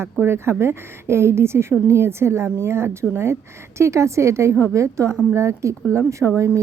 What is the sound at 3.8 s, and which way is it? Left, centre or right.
A woman's voice, right.